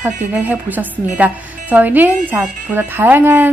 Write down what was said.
확인을 해보셨습니다. 저희는 자, 보다 다양한